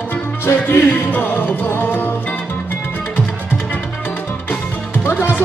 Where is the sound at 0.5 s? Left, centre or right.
Left.